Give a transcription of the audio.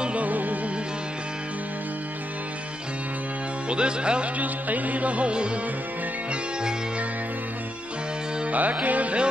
Alone. Well, this house just ain't a home. I can't help.